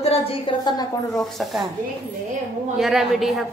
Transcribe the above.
तेरा जी करता ना कौन रोक सका। देख ले, ये रेमेडी है।